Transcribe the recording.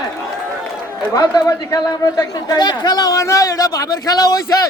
এই ভাওতাবাজি খেলা আমরা দেখতে চাই না। খেলা হয় না, এটা ভাবের খেলা হয়েছে।